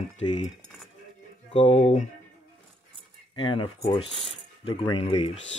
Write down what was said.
The gold, and of course the green leaves.